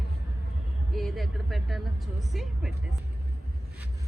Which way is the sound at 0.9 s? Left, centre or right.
Centre.